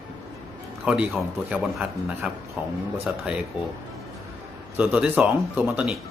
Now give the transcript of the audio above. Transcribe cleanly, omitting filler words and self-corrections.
ข้อดีของตัวแคลบอนพัทนะครับของบริษัทไทยเอโก ส่วนตัวที่ 2 ตัวมอนตอนิก